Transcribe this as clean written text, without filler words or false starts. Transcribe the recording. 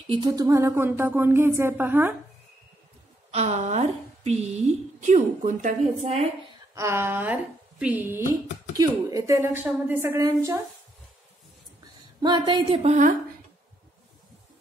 इथं तुम्हाला कोणता कोन घ्यायचा आहे पहा, RPQ. कोणता घ्यायचा आहे? RPQ. येते लक्षामध्ये सगळ्यांच्या? मग आता इथे पहा.